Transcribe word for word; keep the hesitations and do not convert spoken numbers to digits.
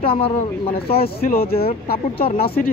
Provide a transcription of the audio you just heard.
আমার মানে চয়েস ছিল যে টাপুরচর নাসিরি।